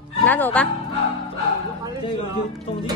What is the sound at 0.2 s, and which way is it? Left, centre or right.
Speech, centre.